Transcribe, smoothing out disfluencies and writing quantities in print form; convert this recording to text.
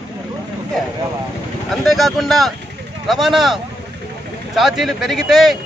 అంతేకాకుండా రవాణా ఛార్జీలు పెరిగితే.